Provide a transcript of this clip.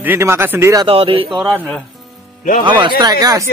Ini dimakan sendiri atau di restoran ya? Apa? Strike ya.